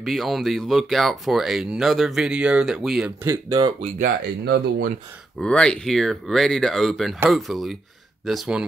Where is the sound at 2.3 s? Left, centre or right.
Right.